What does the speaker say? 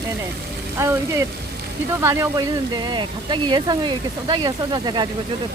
네네. 아유, 이게 비도 많이 오고 이러는데 갑자기 예상외 이렇게 쏟아기가 쏟아져 가지고 저도.